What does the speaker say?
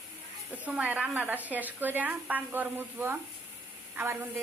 তো সময় রান্নাটা শেষ করে পাকঘর মুছবো, আবার কিন্তু।